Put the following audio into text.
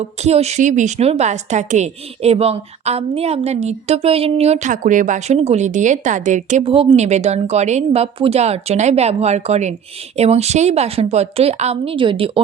লক্ষ্মী ও শ্রী বিষ্ণুর বাস থাকে এবং আপনি আপনার নিত্য প্রয়োজনীয় ঠাকুরের বাসনগুলি দিয়ে তাদেরকে ভোগ নিবেদন করেন বা পূজা অর্চনায় ব্যবহার করেন এবং সেই বাসনপত্রই আপনি যদি।